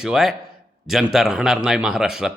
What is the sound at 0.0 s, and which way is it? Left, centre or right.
A man's voice, centre.